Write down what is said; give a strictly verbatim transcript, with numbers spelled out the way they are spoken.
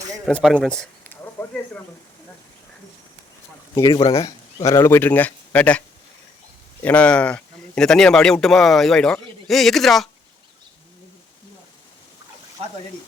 Friends பாருங்கள் friends, நீங்கள் எடுக்க போகிறாங்க. வேறு லெவலில் போயிட்டுருங்க வேட்டை. ஏன்னா இந்த தண்ணி நம்ம அப்படியே விட்டுமா இதுவாகிடும். ஏய் எக்குதுடா.